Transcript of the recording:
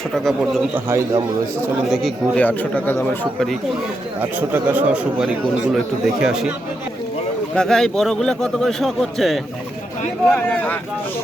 টাকা পর্যন্ত হাই দাম রয়েছে। চলুন দেখি ঘুরে 800 টাকা দামের সুপারি, 800 টাকা সহ সুপারি কোনগুলো একটু দেখে আসি। কাকা, এই বড়গুলো কত করে শখ হচ্ছে?